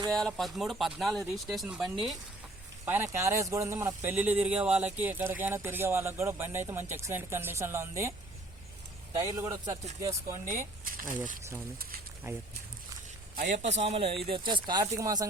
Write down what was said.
2013-14 registration బండి. పైన carriage కూడా ఉంది. మన పెళ్లిళ్ళు తిరిగే వాళ్ళకి, ఎక్కడికైనా తిరిగే వాళ్ళకి కూడా బండి అయితే మంచి ఎక్సలెంట్ కండిషన్ లో ఉంది. టైర్లు కూడా ఒకసారి చెక్ చేసుకోండి. అయ్యప్ప స్వామి, అయ్యప్ప. అయ్యప్ప స్వాములు. ఇది వచ్చేసి కార్తీక మాసం.